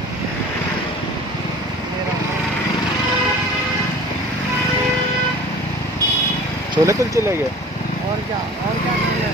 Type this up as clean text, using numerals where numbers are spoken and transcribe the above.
छोले कुलचे ले गए। और क्या खाना है?